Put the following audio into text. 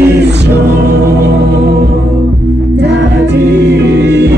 Tajiri.